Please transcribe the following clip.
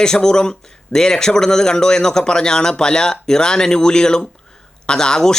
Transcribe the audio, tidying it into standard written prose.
ആവേശപൂർവ്വം ദേ രക്ഷപ്പെടുന്നത് കണ്ടോ എന്നൊക്കെ പറഞ്ഞാണ് പല ഇറാൻ അനുകൂലികളും അത്.